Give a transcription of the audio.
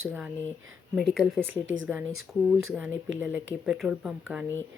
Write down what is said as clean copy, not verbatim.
కానీ, medical facilities కానీ, schools కానీ, పిల్లలకి పెట్రోల్ పంప్ కానీ.